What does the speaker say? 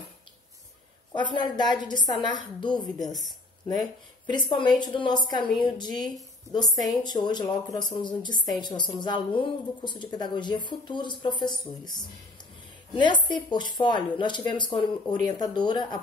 Com a finalidade de sanar dúvidas, né? Principalmente do nosso caminho de docente hoje, logo que nós somos um discente, nós somos alunos do curso de pedagogia, futuros professores. Nesse portfólio, nós tivemos como orientadora a